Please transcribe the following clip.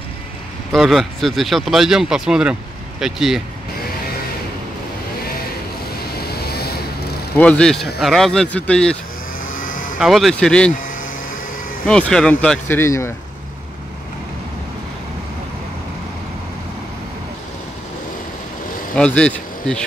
Тоже цветы. Сейчас подойдем, посмотрим, какие. Вот здесь разные цветы есть. А вот и сирень. Ну, скажем так, сиреневая. Вот здесь еще.